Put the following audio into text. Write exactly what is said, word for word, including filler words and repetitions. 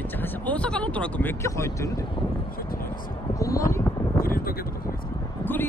っちゃ走大阪のトラックめっちゃ入ってるで。入ってないですよ。ほんまに？グリルだけとかじゃないですか。グリ